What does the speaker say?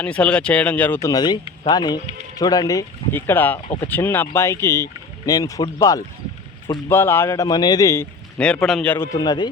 బానిసలుగా చేయడం జరుగుతున్నది. కానీ చూడండి, ఇక్కడ ఒక చిన్న అబ్బాయికి నేను ఫుట్బాల్ ఆడడం అనేది నేర్పడం జరుగుతున్నది.